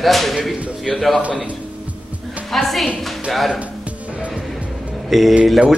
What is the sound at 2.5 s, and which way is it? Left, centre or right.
Speech, centre.